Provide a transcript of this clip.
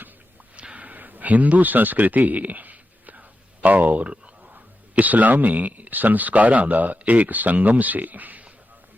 ہندو سنسکرتی اور اسلامی سنسکاراں دا اک سنگم سی۔